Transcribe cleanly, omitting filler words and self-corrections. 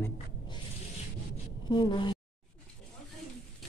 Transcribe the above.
Hina.